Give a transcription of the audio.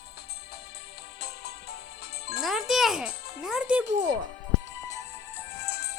Nerede? Nerede bu?